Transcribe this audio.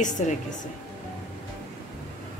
इस तरीके से।